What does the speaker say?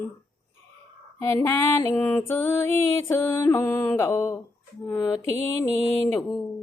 Nag leej txwv ib txhis moog nkaus thib ni ntuj.